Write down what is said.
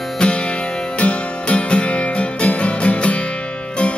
(no speech)